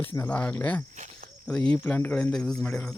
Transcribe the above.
ಆಗಲೇ ಅದು ಈ ಪ್ಲ್ಯಾಂಟ್ಗಳಿಂದ ಯೂಸ್ ಮಾಡಿರೋದು.